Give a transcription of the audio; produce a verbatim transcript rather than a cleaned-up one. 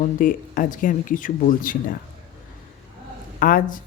সম্বন্ধে আজকে আমি কিছু বলছি না। আজ।